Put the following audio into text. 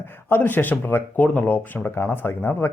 അതിനുശേഷം റെക്കോർഡ് എന്നുള്ള ഓപ്ഷൻ ഇവിടെ കാണാൻ സാധിക്കുന്നതാണ്.